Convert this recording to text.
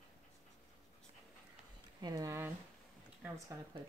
And then I'm just going to put